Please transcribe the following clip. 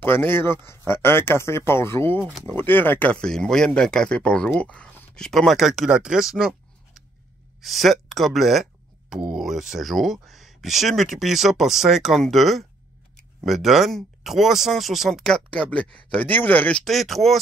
Prenez là, un café par jour, on va dire un café, une moyenne d'un café par jour. Si je prends ma calculatrice, là, 7 gobelets pour 7 jours. Puis si je multiplie ça par 52, me donne 364 gobelets. Ça veut dire que vous avez jeté.